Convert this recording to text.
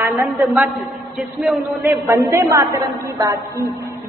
आनंद मठ, जिसमें उन्होंने वंदे मातरम की बात की।